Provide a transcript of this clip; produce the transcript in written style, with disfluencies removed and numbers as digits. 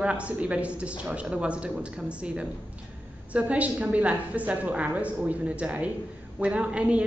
Absolutely ready to discharge, otherwise I don't want to come and see them. So a patient can be left for several hours or even a day without any